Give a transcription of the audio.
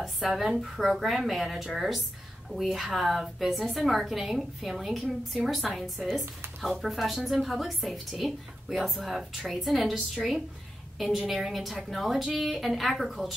Seven program managers. We have business and marketing, family and consumer sciences, health professions and public safety. We also have trades and industry, engineering and technology, and agriculture.